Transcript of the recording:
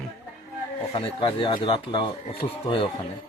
ওখানে কাজে আজ রাতলা অসুস্থ হয়ে ওখানে।